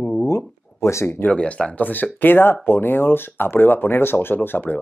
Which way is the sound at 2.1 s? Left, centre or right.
Left.